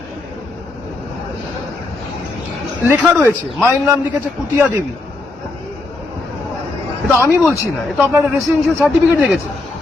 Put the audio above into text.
লেখা রয়েছে, মায়ের নাম লিখেছে কুতিয়া দেবী। এটা আমি বলছি না, এটা আপনার রেসিডেন্সিয়াল সার্টিফিকেট লিখেছে।